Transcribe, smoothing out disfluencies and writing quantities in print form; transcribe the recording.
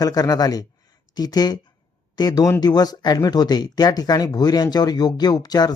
करण्यात आले. तिथे ते 2 दिवस ॲडमिट होते. त्या ठिकाणी भोईर यांच्यावर योग्य उपचार.